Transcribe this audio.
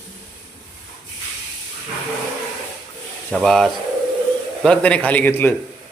शाबास. बघ, त्याने खाली घेतलं.